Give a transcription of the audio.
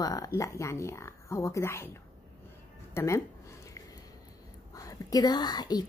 لا يعني هو كده حلو تمام كده.